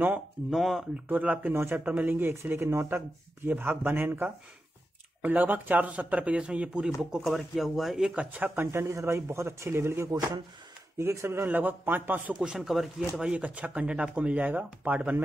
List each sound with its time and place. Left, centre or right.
0.5 s speech: centre
1.0 s speech: right
1.5 s speech: right
1.9 s speech: right
3.4 s speech: right; by 7.2 s centre
7.2 s speech: centre
8.1 s speech: right
8.7 s speech: right
11.4 s speech: right
12.4 s speech: centre
12.6 s speech: centre
13.2 s speech: centre